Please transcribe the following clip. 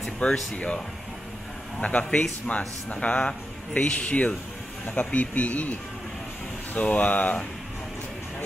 Si Percy, oh. Naka-face mask, naka-face shield, naka-PPE. So,